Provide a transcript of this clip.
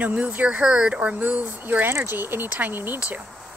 Move your herd or move your energy anytime you need to.